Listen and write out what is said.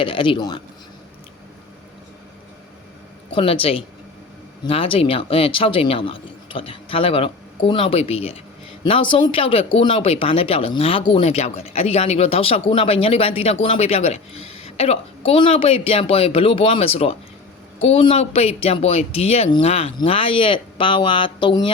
တယ်အဲ့ဒီတော့က9ကြိမ်5ကြိမ်မြောက်အဲ6ကြိမ်မြောက်လာထွက်တယ်ထားလိုက်ပါတော့9နောက်ပိတ်ပြီးခဲ့တယ်နောက်ဆုံးပျောက်တဲ့9နောက်ပိတ်ဘာနဲ့ပျောက်လဲ5 9နဲ့ပျောက်ခဲ့တယ်အဲ့ဒီကနေပြီးတော့တောက်လျှောက်9နောက်ပိတ်ညနေပိုင်းတီးတန်း9နောက်ပိတ်ပျောက်ခဲ့တယ်အဲ့တော့9နောက်ပိတ်ပြန်ပေါ်ရင်ဘလို့ပေါ်ရမယ်ဆိုတော့9နောက်ပိတ်ပြန်ပေါ်ရင်ဒီရဲ့5 5ရဲ့ပါဝါ3ည။